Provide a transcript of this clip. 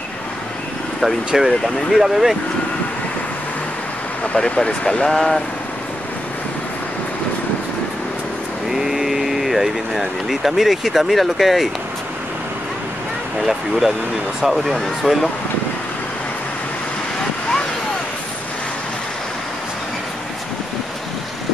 Está bien chévere también. Mira, bebé. Una pared para escalar. Y ahí viene Danielita. Mira, hijita, mira lo que hay ahí. Hay la figura de un dinosaurio en el suelo.